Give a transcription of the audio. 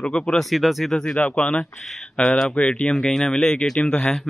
को पूरा सीधा सीधा सीधा आपको आना है। अगर आपको ATM कहीं ना मिले, एक ATM तो है।